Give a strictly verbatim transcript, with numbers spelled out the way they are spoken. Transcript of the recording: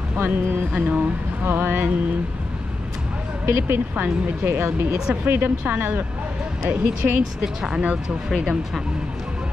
On ano, on Philippine Fun with J L B. It's a Freedom Channel. Uh, he changed the channel to Freedom Channel.